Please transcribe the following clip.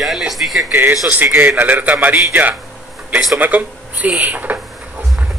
Ya les dije que eso sigue en alerta amarilla. ¿Listo, Malcolm? Sí.